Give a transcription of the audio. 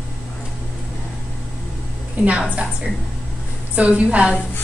And now it's faster. So if you have